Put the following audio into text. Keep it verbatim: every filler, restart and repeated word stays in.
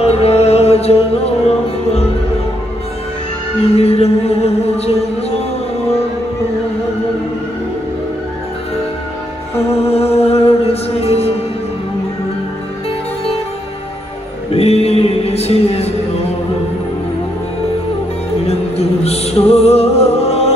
ರಾಜನು ಅಪ್ಪ, ಈ ರಾಜನು ಅಪ್ಪ, ಆಡಿಸಿ ಬೀಸಿ ನೋಡು ಎಂದು ಸೋ.